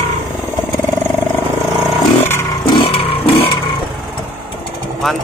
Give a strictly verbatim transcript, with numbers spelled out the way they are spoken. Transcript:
Mantap.